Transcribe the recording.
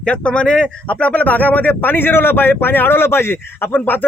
त्याचप्रमाणे आपल्या आपल्या भागामध्ये पाणी जिरवलं पाहिजे, पाणी अडवलं पाहिजे. आपण पाहतो.